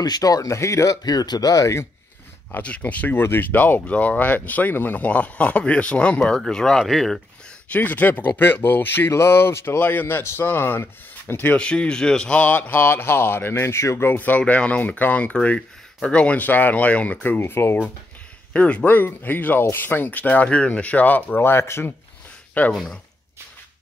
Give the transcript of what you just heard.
Really starting to heat up here today. I was just gonna see where these dogs are. I hadn't seen them in a while. Obvious Lumberg is right here. She's a typical pit bull. She loves to lay in that sun until she's just hot, hot, hot, and then she'll go throw down on the concrete or go inside and lay on the cool floor. Here's Brute. He's all sphinxed out here in the shop, relaxing, having a